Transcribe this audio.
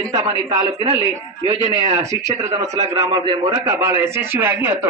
ಚಿಂತಾಮಣಿ ತಾಲೂಕಿನಲ್ಲಿ ಯೋಜನೆಯ ಶ್ರೀ ಕ್ಷೇತ್ರ ಧರ್ಮಸ್ಥಳ ಗ್ರಾಮಾಭಿವೃದ್ಧಿಯ ಮೂಲಕ ಬಹಳ ಯಶಸ್ವಿಯಾಗಿ ಇವತ್ತು.